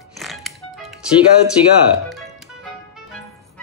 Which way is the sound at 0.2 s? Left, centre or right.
Centre.